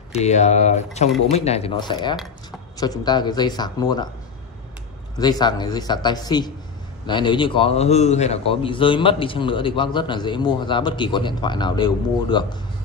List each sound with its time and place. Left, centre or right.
0.1 s a man's voice: centre
5.2 s a man's voice: centre